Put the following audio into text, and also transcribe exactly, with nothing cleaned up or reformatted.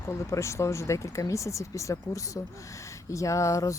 Коли пройшло вже декілька місяців після курсу, я